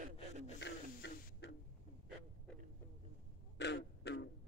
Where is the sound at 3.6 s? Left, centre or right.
Left.